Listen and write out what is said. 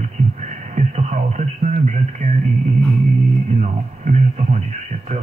Jest to chaotyczne, brzydkie i no, wiesz, o co chodzi, Krzysiek.